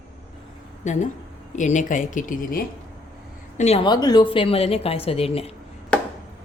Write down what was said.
ನಾನು ಎಣ್ಣೆ ಕಾಯೋಕೆ ಇಟ್ಟಿದ್ದೀನಿ. ನಾನು ಯಾವಾಗಲೂ ಲೋ ಫ್ಲೇಮಲ್ಲೇ ಕಾಯಿಸೋದು ಎಣ್ಣೆ.